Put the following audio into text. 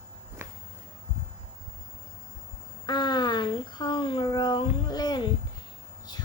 อ่านคล่องร้องเล่น